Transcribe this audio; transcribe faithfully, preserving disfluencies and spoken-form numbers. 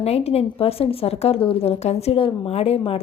Ninety nine percent ಸರ್ಕಾರದವರು ಇದನ್ನು consider ಮಾಡೇ ಮಾಡ್ತಾರೆ.